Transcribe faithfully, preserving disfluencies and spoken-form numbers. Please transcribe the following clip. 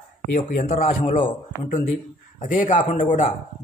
ఈ యొక్క యంత్రరాశంలో ఉంటుంది. అదే కాకుండా కూడా.